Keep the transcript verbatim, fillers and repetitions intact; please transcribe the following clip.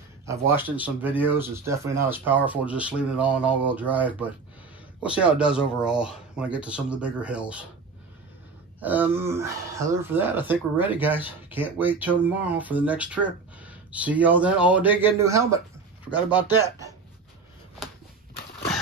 I've watched it in some videos. It's definitely not as powerful as just leaving it all in all-wheel drive, but we'll see how it does overall when I get to some of the bigger hills. Um, other than that, I think we're ready, guys. Can't wait till tomorrow for the next trip. See y'all then. Oh, I did get a new helmet. Forgot about that.